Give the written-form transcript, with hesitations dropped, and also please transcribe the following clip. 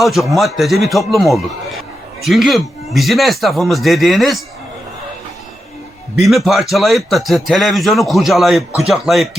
Çok maddeci bir toplum olduk. Çünkü bizim esnafımız dediğiniz BİM'i parçalayıp da televizyonu kucaklayıp.